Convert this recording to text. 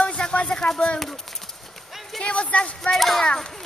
Está quase acabando. Quem você acha que vai ganhar?